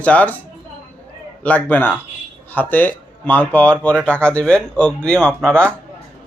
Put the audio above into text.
Charge লাগবে না। হাতে মাল পাওয়ার পরে টাকা দেবেন, অগ্রিম আপনারা।